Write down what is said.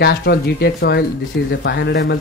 Castrol GTX oil, this is a 500 ml.